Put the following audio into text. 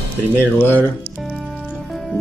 Primer lugar.